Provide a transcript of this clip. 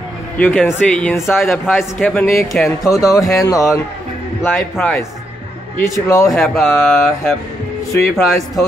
You can see inside the price cabinet can total hand on 9 price. Each row have 3 price.